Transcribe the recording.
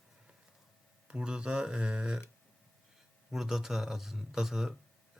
Burada data adını data.